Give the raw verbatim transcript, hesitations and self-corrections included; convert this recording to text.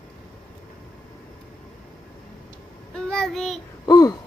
어.